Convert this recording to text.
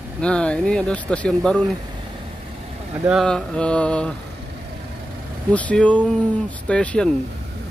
Nah, ini ada stasiun baru nih. Ada Museum Station.